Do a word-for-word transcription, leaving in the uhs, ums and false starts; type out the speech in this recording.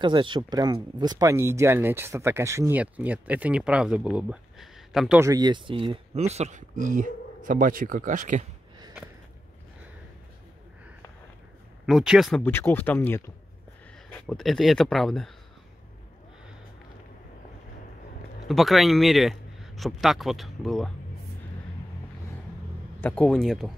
Сказать, что прям в Испании идеальная чистота, конечно, нет, нет, это неправда было бы. Там тоже есть и мусор, и собачьи какашки. Но, честно, бычков там нету. Вот это, это правда. Ну, по крайней мере, чтоб так вот было. Такого нету.